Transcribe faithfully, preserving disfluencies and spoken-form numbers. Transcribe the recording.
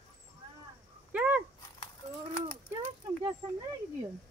Gel. Doğru. Gel aşkım gel, sen nereye gidiyorsun?